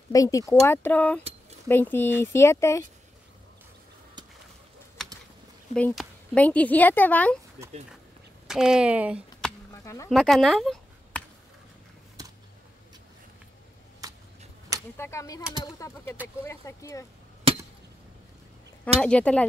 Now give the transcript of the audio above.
24, 27, 27 van. ¿De qué? Macanazo. Esta camisa me gusta porque te cubre hasta aquí, ¿ves? Ah, yo te la